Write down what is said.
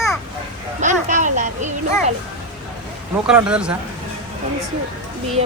మనకు కావాలా ఇవి నూకలు? నూకలు అంటే తెలుసా? తెలుసు, బియ్యం.